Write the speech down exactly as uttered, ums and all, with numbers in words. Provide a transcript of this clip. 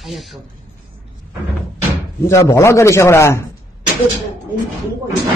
你咋把那个的小来？